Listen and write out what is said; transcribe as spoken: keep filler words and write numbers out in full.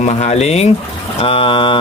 Mamahaling ah,